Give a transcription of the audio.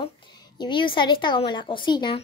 Y voy a usar esta como la cocina.